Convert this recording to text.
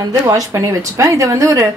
வந்து வாஷ் பண்ணி வச்சுப்பேன். இதை வந்து ஒரு